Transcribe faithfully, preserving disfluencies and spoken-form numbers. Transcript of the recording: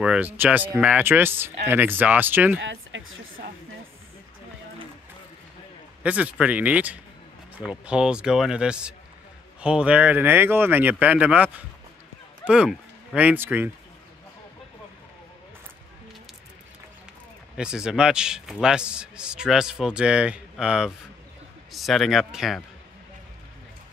Whereas just mattress and exhaustion. Adds extra softness to lay on it. This is pretty neat. Little poles go into this hole there at an angle, and then you bend them up. Boom, rain screen. This is a much less stressful day of setting up camp.